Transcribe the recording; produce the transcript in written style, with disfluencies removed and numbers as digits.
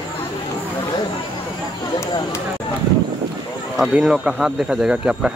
अब इन लोग का हाथ देखा जाएगा कि आपका।